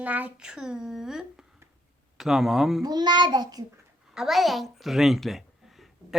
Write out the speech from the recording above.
Bunlar küp. Tamam. Bunlar da küp. Ama renkli. Renkli.